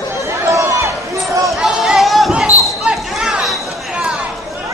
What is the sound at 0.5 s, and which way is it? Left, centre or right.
Run, right.